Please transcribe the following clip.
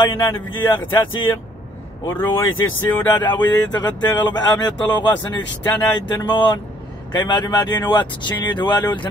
Ayna nbgi aɣ tati. Ur ruwayt issiwla d ɛwid ɣeddi ɣleb ami ṭluq-asen ictana iddenmun. Qima d madin wa teččini d walult.